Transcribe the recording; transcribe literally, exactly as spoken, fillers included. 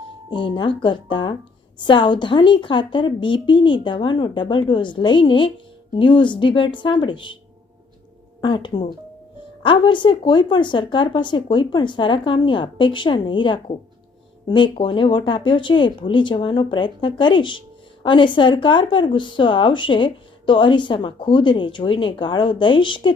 એના કરતાં સાવધાની ખાતર બીપીની દવાનો ડબલ ડોઝ લઈને ન્યૂઝ ડિબેટ સાંભળીશ. આઠમું, આ વર્ષે કોઈ પણ સરકાર પાસે કોઈ પણ સારા કામની અપેક્ષા નહીં રાખું. મેં કોને વોટ આપ્યો છે એ ભૂલી જવાનો પ્રયત્ન કરીશ અને સરકાર પર ગુસ્સો આવશે તો અરીસામાં ખુદને જોઈને ગાળો દઈશ કે.